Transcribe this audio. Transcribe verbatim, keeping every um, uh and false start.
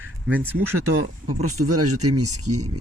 Więc muszę to po prostu wylać do tej miski.